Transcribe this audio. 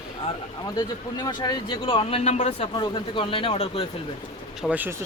আর আমাদের যে পূর্ণিমা শাড়ির যেগুলো অনলাইন নাম্বার আছে, আপনারা ওখান থেকে অনলাইনে অর্ডার করে ফেলবেন। সবাই সুস্থ।